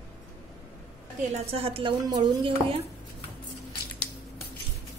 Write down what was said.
तेलाचा हात लावून मळून घेऊया.